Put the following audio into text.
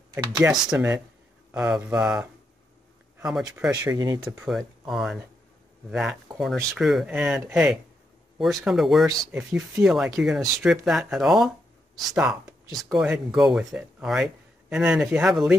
A guesstimate of how much pressure you need to put on that corner screw. And hey, worst come to worst, if you feel like you're going to strip that at all, stop. Just go ahead and go with it, all right? And then if you have a leak